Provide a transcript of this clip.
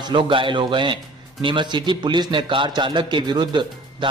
लोग घायल हो गए हैं। नीमच सिटी पुलिस ने कार चालक के विरुद्ध।